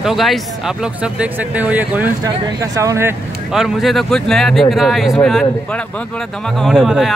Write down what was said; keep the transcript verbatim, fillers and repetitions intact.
तो गाइस आप लोग सब देख सकते हो ये गोविंद स्टार बैंड का साउंड है और मुझे तो कुछ नया दिख रहा है इसमें। आज बड़ा बहुत बड़ा धमाका होने वाला है।